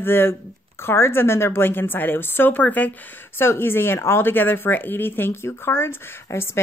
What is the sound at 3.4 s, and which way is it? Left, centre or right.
Speech, left.